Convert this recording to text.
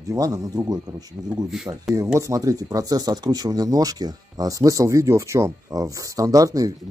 Дивана на другой, короче, на другую деталь. И вот смотрите, процесс откручивания ножки. Смысл видео в чем? В стандартной